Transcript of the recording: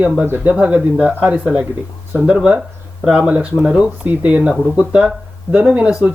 ಎಂಬ ಗದ್ಯಭಾಗದಿಂದ ಆರಿಸಲಾಗಿದೆ. ಸಂದರ್ಭ: ರಾಮ ಲಕ್ಷ್ಮಣರು ಸೀತೆಯನ್ನು ಹುಡುಕುತ್ತಾ ಧನುವಿನ.